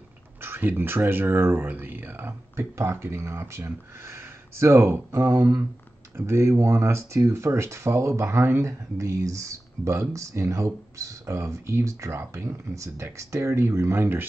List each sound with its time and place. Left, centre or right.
0.4 s speech: right